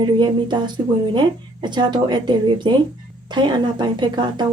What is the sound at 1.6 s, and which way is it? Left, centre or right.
A woman's voice, centre.